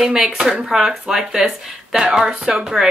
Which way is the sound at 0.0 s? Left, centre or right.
Centre.